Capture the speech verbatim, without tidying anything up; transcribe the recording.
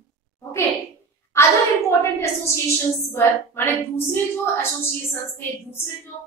Okay, other important associations were, माने दूसरे जो एसोसिएशंस थे, दूसरे जो।